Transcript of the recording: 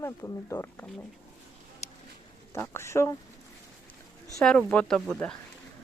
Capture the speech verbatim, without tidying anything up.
Помідорками. Так що ще робота буде.